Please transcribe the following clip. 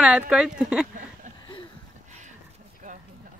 Paned kotti.